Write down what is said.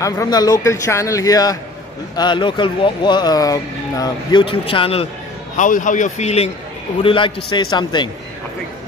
I'm from the local channel here, local YouTube channel. How you're feeling? Would you like to say something? I think.